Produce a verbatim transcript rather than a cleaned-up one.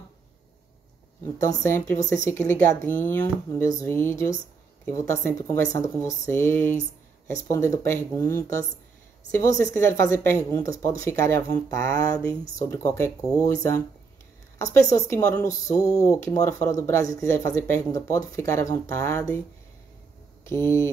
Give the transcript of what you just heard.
Então sempre vocês fiquem ligadinhos nos meus vídeos, que eu vou estar sempre conversando com vocês, respondendo perguntas. Se vocês quiserem fazer perguntas, podem ficar à vontade sobre qualquer coisa. As pessoas que moram no sul, que moram fora do Brasil, quiserem fazer pergunta, podem ficar à vontade, que